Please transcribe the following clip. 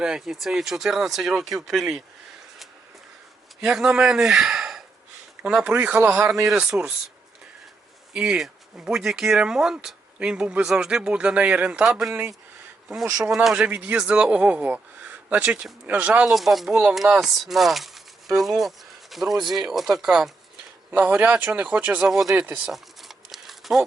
І це є 14 років пилі. Як на мене, вона проїхала гарний ресурс. І будь-який ремонт, він був би завжди був для неї рентабельний, тому що вона вже від'їздила ого-го. Значить, жалоба була в нас на пилу, друзі, отака. На горячу не хоче заводитися. Ну,